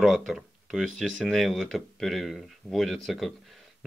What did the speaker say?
То есть, если nail, это переводится как